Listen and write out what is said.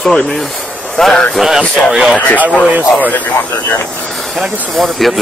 Sorry, man. I'm sorry, y'all. I really am sorry. Can I get some water, please?